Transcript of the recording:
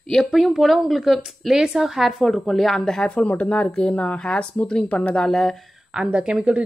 எப்பயும் போல் உங்களுக்கு லேசாக ஹேர் ஃபால் இருக்கும் இல்லையா, அந்த ஹேர் ஃபால் மட்டும்தான் இருக்குது. நான் ஹேர் ஸ்மூத்னிங் பண்ணதால் அந்த கெமிக்கல்.